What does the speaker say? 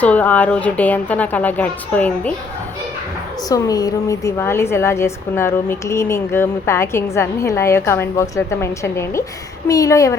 So ఆ రోజు day అంతా నాకు అలా గడిచిపోయింది. సో మీరు మీ దివాళీస్ ఎలా చేసుకున్నారు, మీ క్లీనింగ్, మీ ప్యాకింగ్స్ అన్నీ ఎలా అయ్యో కామెంట్ బాక్స్లో అయితే మెన్షన్ చేయండి. మీలో ఎవరు.